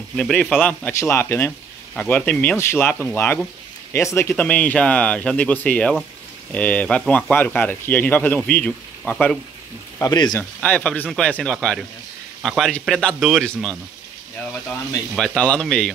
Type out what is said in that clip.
Lembrei de falar? A tilápia, né? Agora tem menos tilápia no lago. Essa daqui também já negociei ela. É, vai pra um aquário, cara, que a gente vai fazer um vídeo. Um aquário... Fabrício. Ah, o Fabrício não conhece ainda o aquário. Um aquário de predadores, mano. E ela vai estar lá no meio. Vai estar lá no meio.